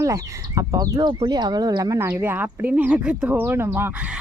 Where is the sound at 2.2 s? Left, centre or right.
Right.